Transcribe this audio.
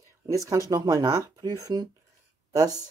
Und jetzt kannst du nochmal nachprüfen, dass